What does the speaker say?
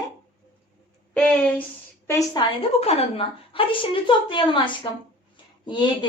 5. 5 tane de bu kanadına. Hadi şimdi toplayalım aşkım. 7.